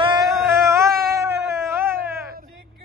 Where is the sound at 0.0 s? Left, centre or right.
Centre.